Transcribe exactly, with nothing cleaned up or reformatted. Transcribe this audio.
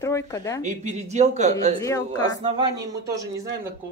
Тройка, да? И переделка. Переделка. Оснований мы тоже не знаем, на каком.